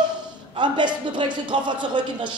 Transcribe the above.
Am besten du bringst den Koffer zurück in das